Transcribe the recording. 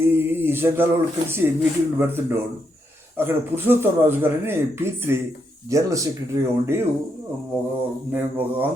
ఈ సంఘాల వాళ్ళు కలిసి మీటింగ్లు పెడుతుండేవాళ్ళు. అక్కడ పురుషోత్తమరాజు గారిని P3 general సెక్రటరీగా ఉండి మేము ఒక